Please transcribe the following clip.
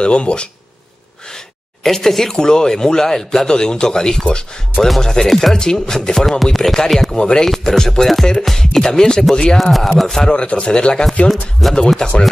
De bombos. Este círculo emula el plato de un tocadiscos. Podemos hacer scratching de forma muy precaria, como veréis, pero se puede hacer, y también se podría avanzar o retroceder la canción dando vueltas con el